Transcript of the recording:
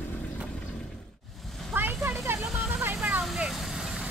वहीं खड़ी कर लो मामा, वहीं बढ़ाऊंगे।